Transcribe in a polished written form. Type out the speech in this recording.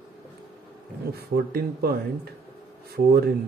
14.4.